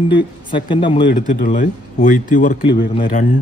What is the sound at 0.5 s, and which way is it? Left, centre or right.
Speech, centre.